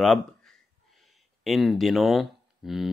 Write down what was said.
रब इन दिनों।